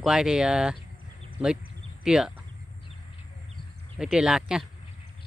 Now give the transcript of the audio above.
Quay thì mới trịa lạc nha.